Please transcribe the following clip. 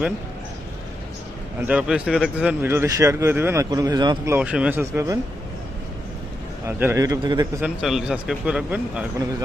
আর যারা পেজ থেকে দেখতেছেন, ভিডিওটি শেয়ার করে দিবেন। আর কোনো কিছু জানা থাকলে অবশ্যই মেসেজ করবেন। আর যারা ইউটিউব থেকে দেখতেছেন, চ্যানেলটি সাবস্ক্রাইব করে রাখবেন। আর কোনো কিছু।